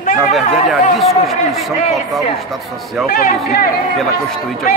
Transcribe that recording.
Na verdade, é a desconstituição total do Estado Social produzida pela Constituinte.